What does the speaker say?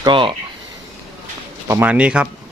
ก็ ประมาณนี้ครับ